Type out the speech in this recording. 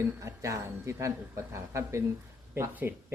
อาจารย์ที่ท่านอุปถากท่านเป็น เป็นศิษย์